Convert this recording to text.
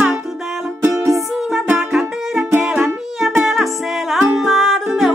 Quarto dela, em cima da cadeira, aquela minha bela sela, ao lado do meu.